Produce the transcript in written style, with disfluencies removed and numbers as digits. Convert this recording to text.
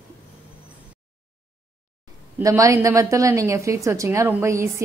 இந்த மாதிரி இந்த மெத்தடில் நீங்கள் ஃப்ளீட்ஸ் வச்சிங்கன்னா ரொம்ப ஈஸியாக.